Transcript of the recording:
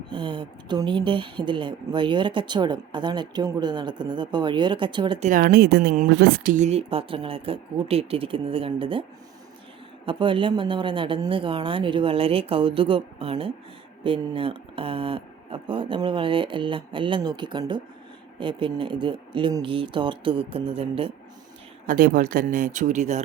തുണീന്റെ ഇതില്ലേ വഴിയോര കച്ചവടം, അതാണ് ഏറ്റവും കൂടുതൽ നടക്കുന്നത്. അപ്പോൾ വഴിയോര കച്ചവടത്തിലാണ് ഇത് നിങ്ങളിപ്പോൾ സ്റ്റീൽ പാത്രങ്ങളൊക്കെ കൂട്ടിയിട്ടിരിക്കുന്നത് കണ്ടത്. അപ്പോൾ എല്ലാം എന്താ പറയുക, നടന്ന് കാണാൻ ഒരു വളരെ കൗതുകം ആണ്. പിന്നെ അപ്പോൾ നമ്മൾ വളരെ എല്ലാം എല്ലാം നോക്കിക്കണ്ടു. പിന്നെ ഇത് ലുങ്കി തോർത്ത് വിൽക്കുന്നതുണ്ട്, അതേപോലെ തന്നെ ചുരിദാർ.